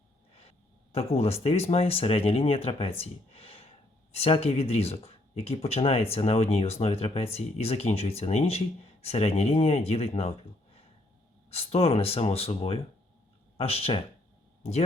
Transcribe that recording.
Таку властивість має середня лінія трапеції. Всякий відрізок, який починається на одній основі трапеції і закінчується на іншій, середня лінія ділить навпіл. Сторони, само собою, а ще.